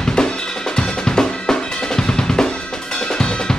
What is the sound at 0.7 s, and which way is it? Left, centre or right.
Drum, centre.